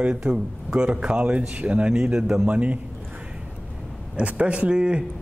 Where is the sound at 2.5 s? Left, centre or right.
Right.